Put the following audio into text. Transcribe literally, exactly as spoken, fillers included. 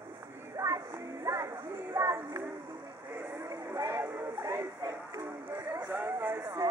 Gira, gira, gira mundo, um elo bem fecundo. Já nasceu.